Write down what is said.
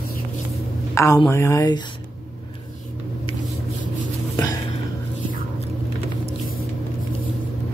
Ow, my eyes.